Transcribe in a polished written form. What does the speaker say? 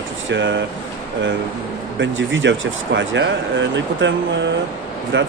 Oczywiście będzie widział Cię w składzie. No i potem wraca.